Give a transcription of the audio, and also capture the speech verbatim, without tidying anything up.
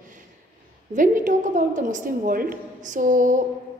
When we talk about the Muslim world, so